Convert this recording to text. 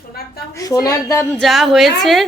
সোনার দাম যা হয়েছে।